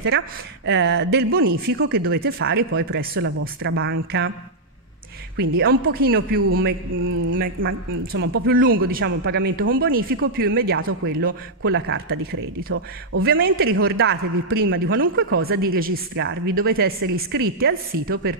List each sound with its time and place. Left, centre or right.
0.7 s a man's voice: right
5.4 s a man's voice: right